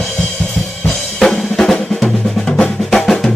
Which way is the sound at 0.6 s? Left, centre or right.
Centre.